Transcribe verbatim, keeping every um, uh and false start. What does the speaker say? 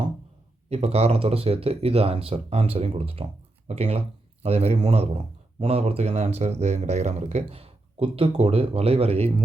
இப்போ காரணத்தோடு சேர்த்து இது ஆன்சர், ஆன்சரையும் கொடுத்துட்டோம். ஓகேங்களா? அதேமாதிரி மூணாவது படம். மூணாவது படத்துக்கு என்ன ஆன்சர்? இது எங்கள் டயக்ராம் இருக்குது. குத்துக்கோடு வளைவரையை.